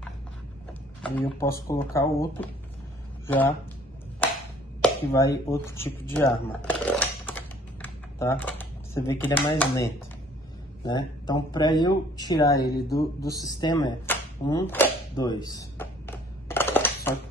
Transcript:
E eu posso colocar outro já, que vai outro tipo de arma, tá? Você vê que ele é mais lento, né? Então, para eu tirar ele do sistema é 1, 2. Só que